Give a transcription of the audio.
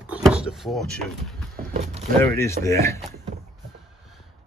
Cost a fortune. There it is there.